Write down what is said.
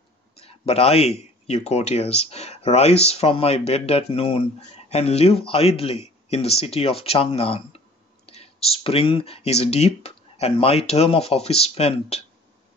But I, you courtiers, rise from my bed at noon and live idly in the city of Chang'an. Spring is deep and my term of office spent.